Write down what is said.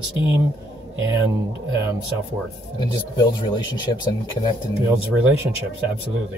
Esteem and self-worth. And just builds relationships and connecting. Builds relationships, absolutely.